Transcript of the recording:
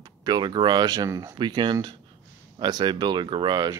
Build a garage in weekend. I say build a garage.